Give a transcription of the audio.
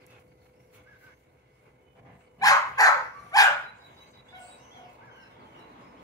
(no speech)